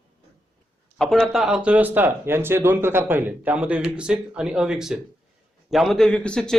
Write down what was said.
आपण आता अर्थव्यवस्था यांचे दोन प्रकार पाहिले, त्यामध्ये विकसित आणि अविकसित. यामध्ये विकसितचे